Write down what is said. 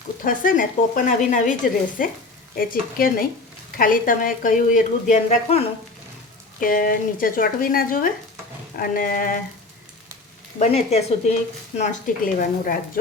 થશે ને તો પણ આવી નવી જ રહેશે, એ ચીપકે નહીં. ખાલી તમે કહ્યું એટલું ધ્યાન રાખવાનું કે નીચે ચોંટવી ના જોવે અને બને ત્યાં સુધી નોનસ્ટિક લેવાનું રાખજો.